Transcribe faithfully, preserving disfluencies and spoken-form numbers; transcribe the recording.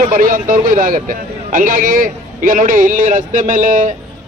ಬರೆಯುವಂತವ್ರಿಗೂ ಇದಾಗತ್ತೆ. ಹಂಗಾಗಿ ಈಗ ನೋಡಿ, ಇಲ್ಲಿ ರಸ್ತೆ ಮೇಲೆ.